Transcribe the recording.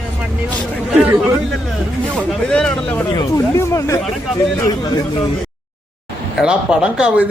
എടാ, പടം കവിത.